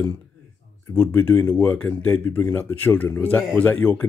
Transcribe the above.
Would be doing the work and they'd be bringing up the children. Was that your